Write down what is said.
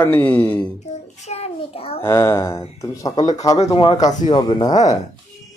হ্যাঁ, তুমি সকালে খাবে, তোমার কাশি হবে না। হ্যাঁ।